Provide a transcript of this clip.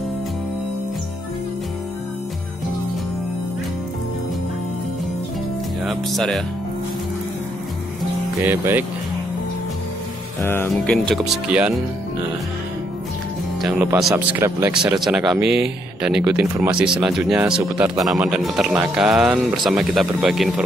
Ya, besar ya. Oke, baik. Mungkin cukup sekian. Nah, jangan lupa subscribe, like, share channel kami, dan ikuti informasi selanjutnya seputar tanaman dan peternakan. Bersama kita berbagi informasi.